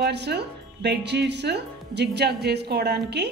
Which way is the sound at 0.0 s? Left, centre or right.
Right.